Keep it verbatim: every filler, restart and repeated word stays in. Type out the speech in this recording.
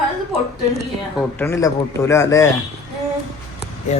അത് പൊട്ടണില്ല. പൊട്ടണില്ല, പൊട്ടൂല അല്ലേ?